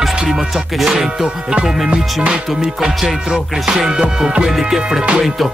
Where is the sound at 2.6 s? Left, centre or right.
Centre.